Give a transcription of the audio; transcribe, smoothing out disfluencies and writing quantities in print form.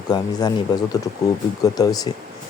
আমি জানি বা যতটুকু অভিজ্ঞতা হয়েছে।